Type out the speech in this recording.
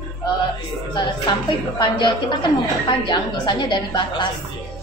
Sampai perpanjang, kita akan memperpanjang misalnya dari batas.